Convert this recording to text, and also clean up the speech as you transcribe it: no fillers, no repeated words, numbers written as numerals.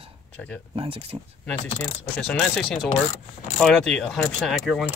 Check it. 9/16. 9/16. Okay, so 9/16 will work. Probably not the 100% accurate one.